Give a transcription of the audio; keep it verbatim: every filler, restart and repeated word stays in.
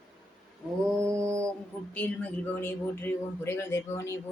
ஓம் குட்டில் மகிழ்பவனே போற்றி. ஓம் குறைகள் தீர்ப்பவனே.